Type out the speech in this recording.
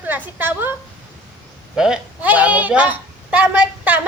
Klase tawo. Te, paano dya? Tama, tama.